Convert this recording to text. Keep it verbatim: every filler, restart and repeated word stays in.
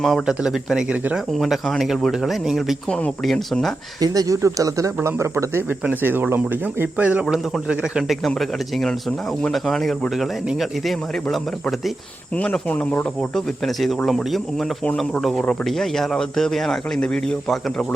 மாவட்டத்தில் விற்பனைக்கு இருக்கிற உங்களோட காணிகள் வீடுகளை நீங்கள் விற்கணும் அப்படின்னு சொன்னால் இந்த யூடியூப் தளத்தில் விளம்பரப்படுத்தி விற்பனை செய்து கொள்ள முடியும். இப்போ இதில் விழுந்து கொண்டிருக்கிற கண்டெக்ட் நம்பருக்கு அடிச்சிங்கன்னு சொன்னால் உங்களோட காணிகள் வீடுகளை நீங்கள் இதே மாதிரி விளம்பரப்படுத்தி உங்களோட ஃபோன் நம்பரோட போட்டு விற்பனை செய்து கொள்ள முடியும். உங்களோட ஃபோன் நம்பரோட போடுறபடியாக யாராவது தேவையான ஆட்கள் இந்த வீடியோ பார்க்கின்ற பொழுது.